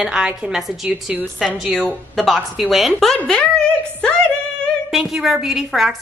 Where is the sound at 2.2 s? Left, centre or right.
Centre.